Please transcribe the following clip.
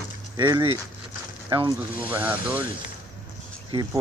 Ele é um dos governadores que, por